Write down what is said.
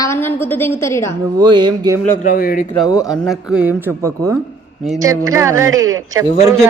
శ్రావణ్ గాని గుద్ద దెంగుతారు ఈడ. నువ్వు ఏం గేమ్లోకి రావు, ఏడికి రావు, అన్నకు ఏం చెప్పకు. చెప్పిన ఆల్రెడీ. ఎవరికి?